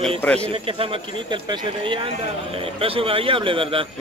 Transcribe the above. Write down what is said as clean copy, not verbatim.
El precio. Fíjese que esa maquinita, el precio de ella anda, el precio variable, ¿verdad?